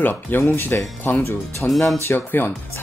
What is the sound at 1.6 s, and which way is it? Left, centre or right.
Speech, centre.